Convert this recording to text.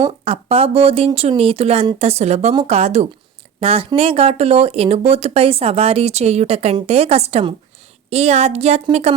అప్పా బోధించు నీతులు అంత సులభము కాదు. నాహ్నేఘాటులో ఎనుబోతుపై సవారీ చేయుట కంటే కష్టము. ఈ ఆధ్యాత్మిక.